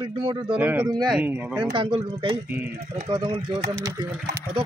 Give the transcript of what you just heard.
Motor dolong ko dungai. Ém kangkol gíbo kai. Odokké odo ngolu jos ém bulu tímang. Odok.